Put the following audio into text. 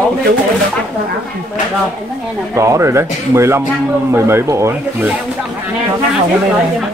Có rồi đấy, 15 mười mấy bộ đấy.